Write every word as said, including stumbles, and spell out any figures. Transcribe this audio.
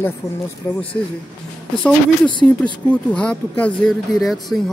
Telefone nosso para vocês verem. Pessoal, um vídeo simples, curto, rápido, caseiro e direto, sem enrolação.